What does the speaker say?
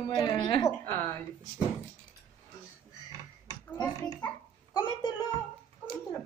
Qué rico. Ay, Cómetelo, cómetelo.